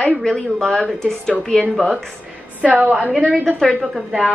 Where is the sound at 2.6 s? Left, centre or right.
Right.